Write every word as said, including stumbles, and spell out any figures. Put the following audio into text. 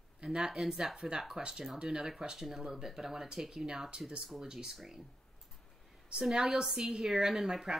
And that ends that for that question. I'll do another question in a little bit, but I want to take you now to the Schoology screen. So now you'll see here, I'm in my practice.